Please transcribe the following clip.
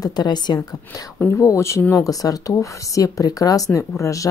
Тарасенко. У него очень много сортов, все прекрасные, урожай.